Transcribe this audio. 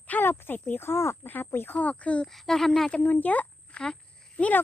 ถ้าเราใส่ปุ๋ยคอกนะคะ ปุ๋ยคอกคือเราทำนาจำนวนเยอะนะคะ นี่เรา